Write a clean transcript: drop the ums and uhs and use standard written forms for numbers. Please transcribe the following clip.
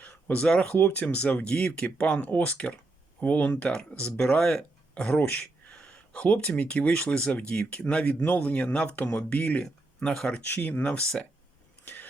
От зараз хлопцям з Авдіївки пан Оскер, волонтер, збирає гроші. Хлопцям, які вийшли з Авдіївки, на відновлення, на автомобілі, на харчі, на все.